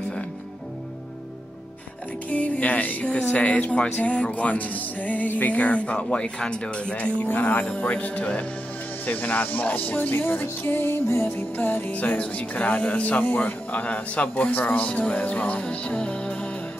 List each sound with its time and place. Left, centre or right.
2.2 s speech: left
9.0 s music: left
11.2 s speech: left